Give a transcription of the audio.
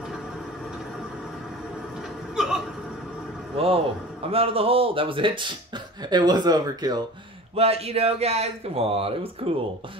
Whoa, I'm out of the hole. That was it. It was overkill. But, you know, guys, come on. It was cool.